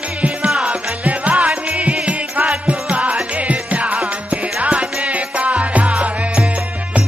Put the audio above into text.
महिमा बलवानी खाटू वाले श्याम तेरा जयकारा है।